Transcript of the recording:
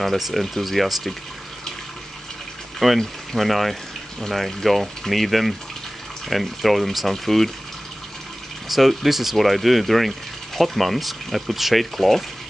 Not as enthusiastic when I go near them and throw them some food. So this is what I do during hot months. I put shade cloth.